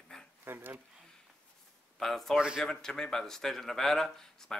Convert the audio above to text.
Amen. Amen. By the authority given to me by the state of Nevada, it's my